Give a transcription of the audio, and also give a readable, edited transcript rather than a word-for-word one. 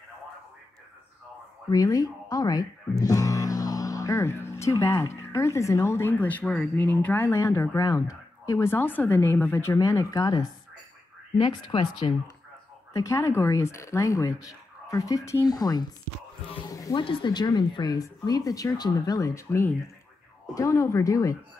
Really? All right. Earth. Too bad. Earth is an Old English word meaning dry land or ground. It was also the name of a Germanic goddess. Next question. The category is language. For 15 points. What does the German phrase, leave the church in the village, mean? Don't overdo it.